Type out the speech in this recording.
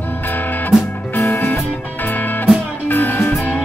(no speech)